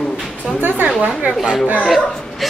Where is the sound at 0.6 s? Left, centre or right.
Right.